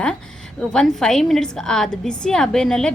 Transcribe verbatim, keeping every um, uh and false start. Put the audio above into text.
ಒಂದು five minutes ಅದು ಬಿಸಿ ಹಬೆನಲ್ಲೇ.